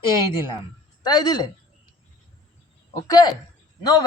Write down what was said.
এই দিলাম, তাই দিলে ওকে নো।